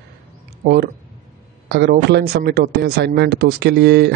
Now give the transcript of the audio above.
और अगर offline submit होते हैं असाइनमेंट तो उसके लिए